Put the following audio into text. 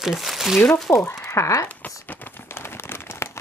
This beautiful hat.